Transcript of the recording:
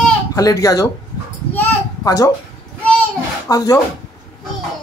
हाँ लेट के आ जाओ, आ जाओ, आ जाओ।